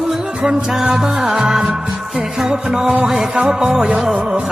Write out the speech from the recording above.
เหมือนคนชาวบ้าน ให้เขาพนอให้เขาปอยอ